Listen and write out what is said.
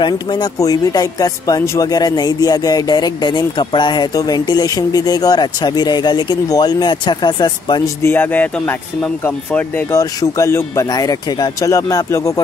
Front में ना कोई भी टाइप का स्पंज वगैरह नहीं दिया गया है, डायरेक्ट डेनिम कपड़ा है तो वेंटिलेशन भी देगा और अच्छा भी रहेगा। लेकिन वॉल में अच्छा खासा स्पंज दिया गया है तो मैक्सिमम कंफर्ट देगा और शू का लुक बनाए रखेगा। चलो अब मैं आप लोगों को